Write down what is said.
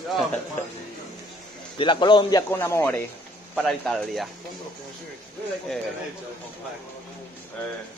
Della Colombia con amore para l'Italia.